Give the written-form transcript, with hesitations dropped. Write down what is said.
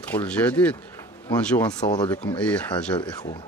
يدخل الجديد ونجيو غنصوروا لكم اي حاجة الاخوان.